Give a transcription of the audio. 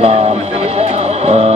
La